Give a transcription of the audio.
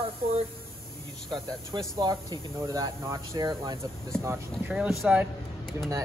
Cord, you just got that Twistlok. Take a note of that notch there. It lines up with this notch on the trailer side. Given that